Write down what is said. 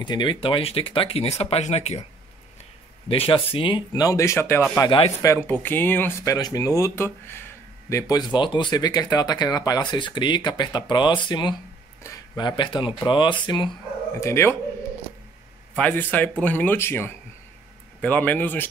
Entendeu? Então a gente tem que estar aqui nessa página aqui, ó. Deixa assim, não deixa a tela apagar, espera um pouquinho, espera uns minutos. Depois volta, quando você vê que a tela tá querendo apagar, vocês clicam, aperta próximo. Vai apertando próximo, entendeu? Faz isso aí por uns minutinhos. Pelo menos uns